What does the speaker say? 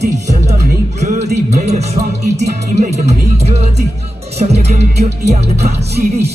想到你歌地，没有创意的，一昧的迷歌地，想要跟哥一样的霸气力。